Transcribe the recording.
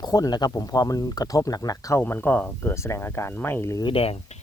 ข้นนะครับผมพอมันกระทบหนักๆเข้ามันก็เกิดแสดงอาการไหม้หรือแดง